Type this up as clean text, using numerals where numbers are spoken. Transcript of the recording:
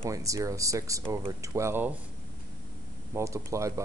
0.06 over 12 multiplied by